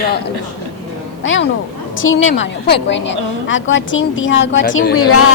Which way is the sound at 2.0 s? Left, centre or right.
Left.